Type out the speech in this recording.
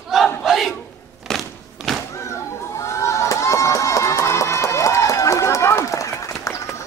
Kembali.